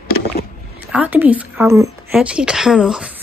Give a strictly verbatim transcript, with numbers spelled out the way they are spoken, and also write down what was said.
I have to be, I'm actually kind of.